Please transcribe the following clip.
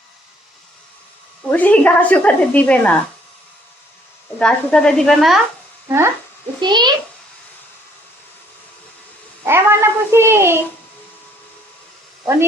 পুষি গা শুকাতে দিবে না, গা শুকাতে দিবে না। হ্যাঁ পুষি, এ মান্না পুষি। ও।